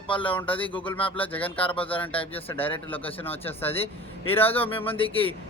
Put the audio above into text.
రూపాయల్లో ఉంటుంది. గూగుల్ మ్యాప్లో జగన్ కార్ బజార్ అని టైప్ చేస్తే డైరెక్ట్ లొకేషన్ వచ్చేస్తుంది. ఈరోజు మీ ముందుకి